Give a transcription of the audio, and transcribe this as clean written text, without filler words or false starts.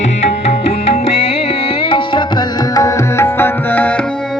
Unmesh Kalpataru.